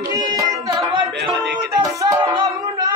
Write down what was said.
د بچو د سر غمونه.